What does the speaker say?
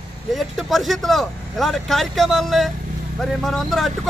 ఎట్టి పరిస్థితుల్లో ఇలాంటి కార్యక్రమాలని మరి మనం అందరూ అడ్డుకో.